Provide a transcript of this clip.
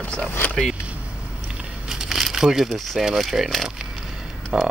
So, peace. Look at this sandwich right now.